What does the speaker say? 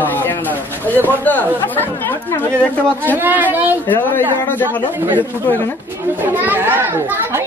এই যে দেখতে পাচ্ছেন, এই জায়গাটা দেখালো, এই যে ফুটো এখানে।